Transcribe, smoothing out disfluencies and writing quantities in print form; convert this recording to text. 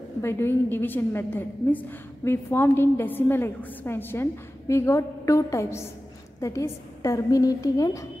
By doing division method, means we formed in decimal expansion, we got two types, that is terminating and